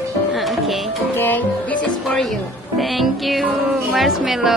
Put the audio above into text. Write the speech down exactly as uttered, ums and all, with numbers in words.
Ah, okay. Okay, this is for you. Thank you, marshmallow.